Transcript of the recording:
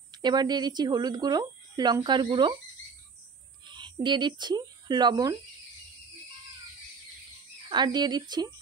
এবার দিয়ে দিচ্ছি হলুদ গুঁড়ো, লঙ্কার গুঁড়ো, দিয়ে দিচ্ছি লবণ, আর দিয়ে দিচ্ছি।